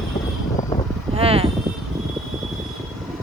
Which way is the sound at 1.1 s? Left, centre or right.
Right.